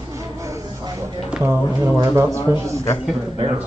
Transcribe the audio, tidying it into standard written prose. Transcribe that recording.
I'm gonna whereabouts first. Okay.